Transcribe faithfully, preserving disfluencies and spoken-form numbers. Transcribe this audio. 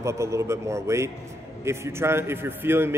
Up a little bit more weight. If you're trying, if you're feeling